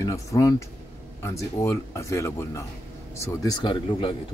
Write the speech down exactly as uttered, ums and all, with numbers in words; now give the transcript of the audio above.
In the front, and they all available now. So this car, it look like it.